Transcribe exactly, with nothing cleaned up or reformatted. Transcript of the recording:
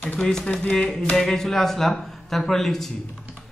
একটু স্পেস দিয়ে এই জায়গায় চলে আসলাম, তারপরে লিখছি।